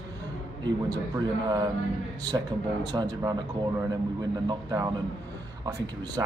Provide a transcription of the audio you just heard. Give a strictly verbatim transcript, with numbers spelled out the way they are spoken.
He wins a brilliant um, second ball, turns it round the corner, and then we win the knockdown. And I think it was Zach.